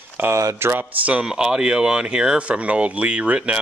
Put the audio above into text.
Dropped some audio on here from an old Lee Ritenour